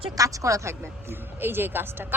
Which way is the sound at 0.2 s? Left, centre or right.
Right.